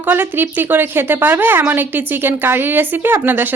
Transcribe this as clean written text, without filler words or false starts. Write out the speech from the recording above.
সকলে তৃপ্তি করে খেতে পারবে এমন একটি chicken curry recipe আপনাদের।